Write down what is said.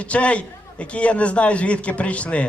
Речей, які я не знаю, звідки прийшли.